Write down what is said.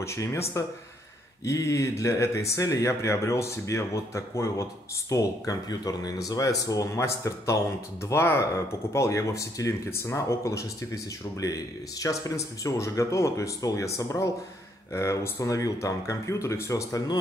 Рабочее место. И для этой цели я приобрел себе вот такой вот стол компьютерный. Называется он Master Taunt 2. Покупал я его в Ситилинке. Цена около 6000 рублей. Сейчас, в принципе, все уже готово. То есть стол я собрал, установил там компьютер и все остальное.